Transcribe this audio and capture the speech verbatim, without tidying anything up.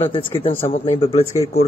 Teoreticky ten samotný biblický kurz.